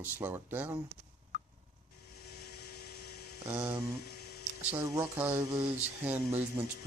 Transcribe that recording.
Slow it down. So rockovers, hand movements.